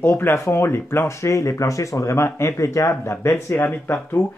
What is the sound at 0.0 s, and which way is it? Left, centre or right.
Speech, left.